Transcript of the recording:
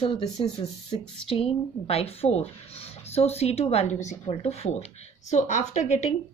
This is 16 by 4. So C2 value is equal to 4. So after getting